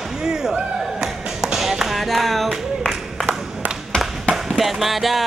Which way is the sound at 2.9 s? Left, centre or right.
Centre.